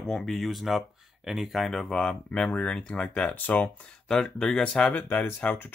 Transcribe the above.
It won't be using up any kind of memory or anything like that. So there you guys have it. That is how to